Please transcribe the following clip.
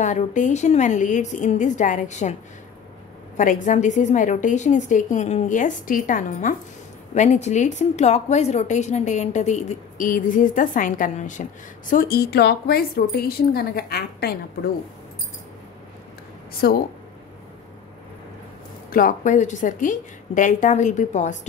Rotation when leads in this direction. For example, this is my rotation is taking as theta నోమా. When it leads in clockwise rotation అంటే ఏంటది? This is the sign convention. So ఈ clock wise rotation కనుక act అయినప్పుడు, so clock wise వచ్చేసరికి delta will be positive.